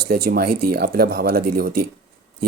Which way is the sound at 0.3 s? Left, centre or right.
Right.